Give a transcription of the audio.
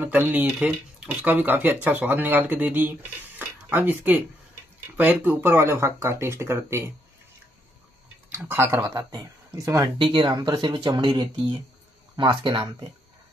तल लिए थे, उसका भी काफ़ी अच्छा स्वाद निकाल के दे दी। अब इसके पैर के ऊपर वाले भाग का टेस्ट करते हैं, खा कर बताते हैं। इसमें हड्डी के नाम पर सिर्फ चमड़ी रहती है, मांस के नाम पे।